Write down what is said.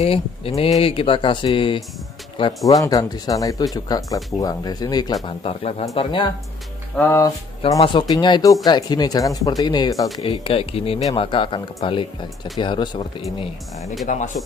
Ini kita kasih klep buang dan di sana itu juga klep buang. Di sini klep hantar. Klep hantarnya cara masukinnya itu kayak gini, jangan seperti ini. Kalau kayak gini ini maka akan kebalik. Jadi harus seperti ini. Nah, ini kita masuk.